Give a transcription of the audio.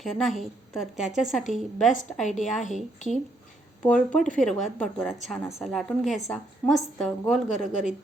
नाही, तर त्याच्यासाठी बेस्ट आयडिया आहे की पोळपाट फिरवत भटुरा छान असा लाटून घ्यायचा. मस्त गोल गरगरीत.